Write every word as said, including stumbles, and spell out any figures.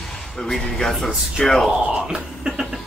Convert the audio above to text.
Luigi got some skill. Strong.